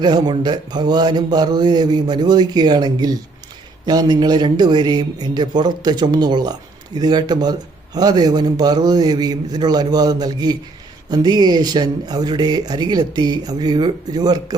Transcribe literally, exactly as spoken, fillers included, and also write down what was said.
ആഗ്രഹമുണ്ട്. ഭഗവാനും പാർവതീദേവിയും അനുവദിക്കുകയാണെങ്കിൽ ഞാൻ നിങ്ങളെ രണ്ടുപേരെയും എന്റെ പുറത്ത് ചുമന്നുകൊള്ളാം. ഇത് കേട്ട മഹാദേവനും പാർവതീദേവിയും ഇതിനുള്ള അനുവാദം നൽകി. നന്ദികേശൻ അവരുടെ അരികിലെത്തി അവരിരുവർക്കും.